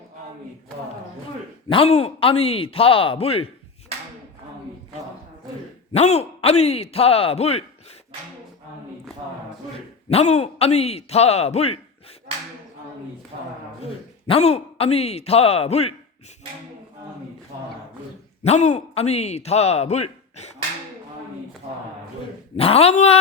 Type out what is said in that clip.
나무 아미타불. 나무 아미타불. 나무 아미타불. 나무 아미타불. 나무 아미타불. 나무.